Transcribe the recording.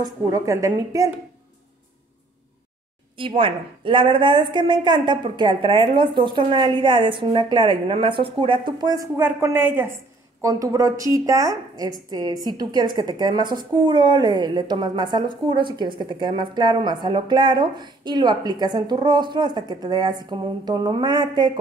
oscuro que el de mi piel. Y bueno, la verdad es que me encanta porque al traer las dos tonalidades, una clara y una más oscura, tú puedes jugar con ellas. Con tu brochita, si tú quieres que te quede más oscuro, le tomas más al oscuro, si quieres que te quede más claro, más a lo claro, y lo aplicas en tu rostro hasta que te dé así como un tono mate.